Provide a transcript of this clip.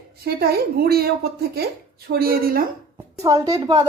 সেটাই গুঁড়িয়ে ওপর থেকে ছড়িয়ে দিলাম। সল্টেড বাদাম।